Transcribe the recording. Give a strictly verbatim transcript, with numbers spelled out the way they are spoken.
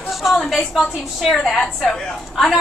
Football and baseball teams share that, so on our